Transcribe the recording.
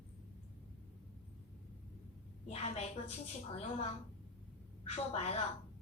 你还没个亲戚朋友吗？说白了。